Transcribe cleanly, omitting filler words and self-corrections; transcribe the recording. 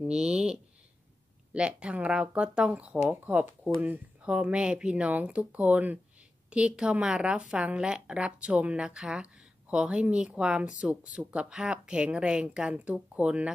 นี้ และทางเราก็ต้องขอขอบคุณพ่อแม่พี่น้องทุกคน ที่เข้ามารับฟังและรับชมนะคะ ขอให้มีความสุขสุขภาพแข็งแรงกันทุกคนนะ